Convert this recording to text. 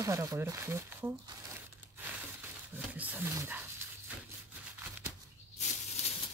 하라고 이렇게 넣고 이렇게 쌉니다.